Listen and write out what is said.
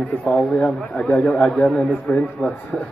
To fall again in the sprint, but.